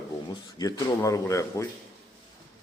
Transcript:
Tavuğumuz. Getir onları buraya koy.